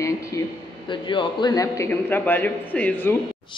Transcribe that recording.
Aqui, tô de óculos, né? Porque aqui no trabalho eu preciso.